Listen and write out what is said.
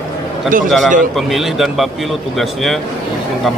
Kan penggalangan pemilih dan Bapilu tugasnya.